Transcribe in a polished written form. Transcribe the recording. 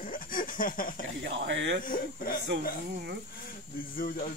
Ya ya. Zoom. Di zoom.